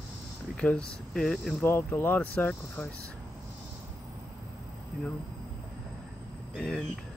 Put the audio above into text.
Because it involved a lot of sacrifice, you know, and